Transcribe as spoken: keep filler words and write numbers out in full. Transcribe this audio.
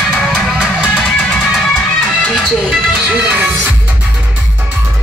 D J Julien.